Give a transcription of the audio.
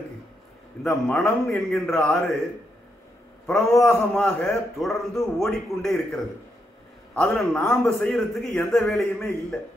இந்த மனம் என்கின்ற ஆறு பிரவாகமாக தொடர்ந்து ஓடிக்கொண்டே இருக்கிறது. அதுல நாம செய்யறதுக்கு எந்த வேலையுமே இல்லை.